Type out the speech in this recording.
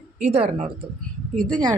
ഇതൊരെണ്ണം എടുത്തു. ഇത് ഞാൻ.